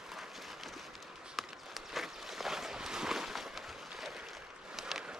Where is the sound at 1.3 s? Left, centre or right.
Centre.